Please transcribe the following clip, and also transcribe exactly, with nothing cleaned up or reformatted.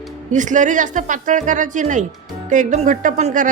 ही slurry जास्त पातळ करायची नाही, ते एकदम घट्ट पण करायची.